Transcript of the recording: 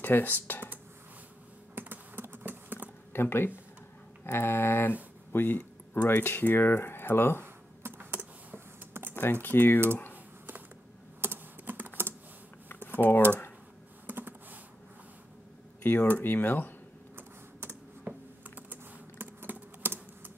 Test template, and we write here hello, thank you for your email.